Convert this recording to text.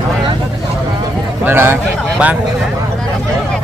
Đây là ban.